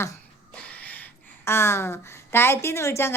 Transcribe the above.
ആ താഴത്തീന്ന് വിളിച്ചാൻ.